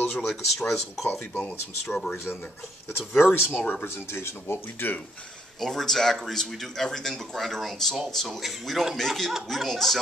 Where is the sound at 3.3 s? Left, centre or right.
Left.